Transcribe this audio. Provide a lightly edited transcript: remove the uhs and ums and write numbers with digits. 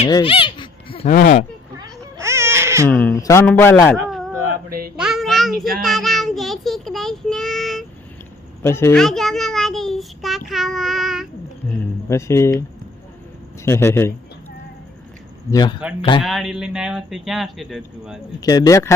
એ હા, સોનું બોલ હાલ. રામ રામ સીતારામ, જય શ્રી કૃષ્ણ. પછી? આજે અમે વારે હિંચકા ખાવા. પછી જો. ગાડી લઈને આવ્યા તે ક્યાં છે તું આજે? કે દેખાય.